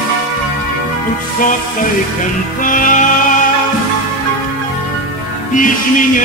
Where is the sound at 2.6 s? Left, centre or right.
Left.